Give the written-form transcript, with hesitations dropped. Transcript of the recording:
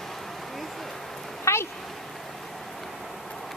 Where is it? Hi.